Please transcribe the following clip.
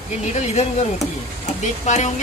ये नीडल इधर उधर होती है, आप देख पा रहे होंगे।